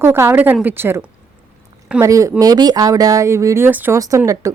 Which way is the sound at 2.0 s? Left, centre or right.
Right.